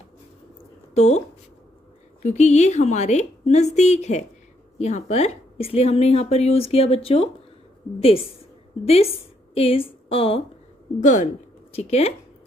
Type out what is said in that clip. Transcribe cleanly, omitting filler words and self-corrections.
तो क्योंकि ये हमारे नज़दीक है यहाँ पर, इसलिए हमने यहाँ पर यूज किया बच्चों this. This is a girl, ठीक है।